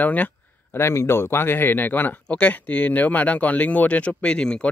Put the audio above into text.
Đâu nhé. Ở đây mình đổi qua cái hệ này các bạn ạ. Ok, thì nếu mà đang còn link mua trên Shopee thì mình có.